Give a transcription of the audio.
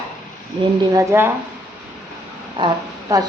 ভেন্ডি ভাজা, আর তার।